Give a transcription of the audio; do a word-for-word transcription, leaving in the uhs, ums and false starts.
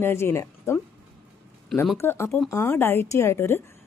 എനർജീനെ. അപ്പം നമുക്ക് അപ്പം ആ ഡയറ്റിയായിട്ടൊരു.